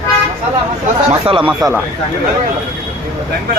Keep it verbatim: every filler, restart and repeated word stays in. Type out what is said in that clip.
Masala masala.